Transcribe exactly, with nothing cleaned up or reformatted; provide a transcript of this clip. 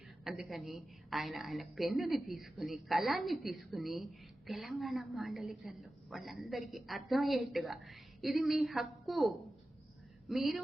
అందుకని ఆయన ఆయన పెన్నుని తీసుకుని, కళాన్ని తీసుకుని తెలంగాణ మాండలికంలో వాళ్ళందరికీ అర్థమయ్యేట్టుగా, ఇది మీ హక్కు, మీరు.